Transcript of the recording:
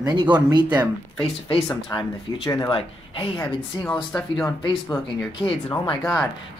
And then you go and meet them face to face sometime in the future, and they're like, hey, I've been seeing all the stuff you do on Facebook and your kids, and oh my God,